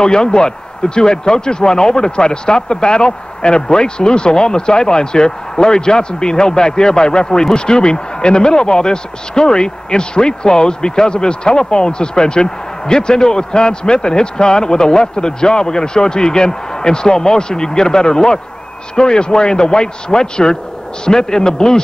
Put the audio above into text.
Youngblood. The two head coaches run over to try to stop the battle, and it breaks loose along the sidelines here. Larry Johnson being held back there by referee Moose Stubing. In the middle of all this, Scurry, in street clothes because of his telephone suspension, gets into it with Con Smith and hits Con with a left to the jaw. We're going to show it to you again in slow motion. You can get a better look. Scurry is wearing the white sweatshirt, Smith in the blue.